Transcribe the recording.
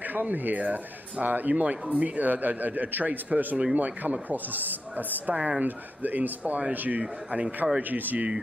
Come here, you might meet a tradesperson, or you might come across a stand that inspires you and encourages you.